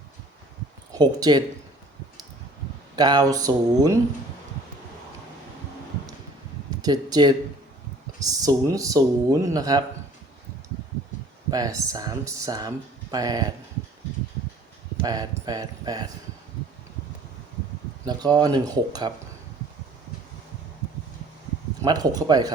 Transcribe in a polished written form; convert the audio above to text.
67 90 77 00 นะครับ 8338 888 แล้วก็ 16 ครับ มัด 6 เข้าไปครับ